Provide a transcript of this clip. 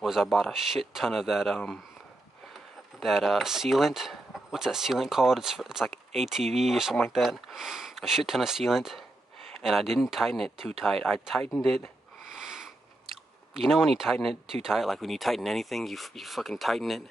Was I bought a shit ton of that sealant. What's that sealant called? It's like ATV or something like that. A shit ton of sealant, and I didn't tighten it too tight. I tightened it. You know when you tighten it too tight, like when you tighten anything, you fucking tighten it.